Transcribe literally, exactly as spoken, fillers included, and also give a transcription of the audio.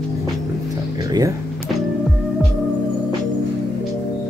The rooftop area.